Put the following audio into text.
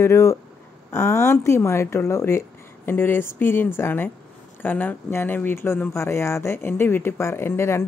ഒരു ആദ്യമായിട്ടുള്ള എൻ്റെ ഒരു എക്സ്പീരിയൻസ് ആണ്. കാരണം ഞാൻ വീട്ടിലൊന്നും പറയാതെ എൻ്റെ വീട്ടിൽ എൻ്റെ രണ്ട്.